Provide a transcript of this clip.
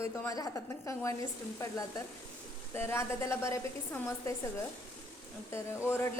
तो माझ्या हातातनं कंगवा निसटून पडला तर. तर आता त्याला बऱ्यापैकी समजतंय सगळं. तर ओरडलं.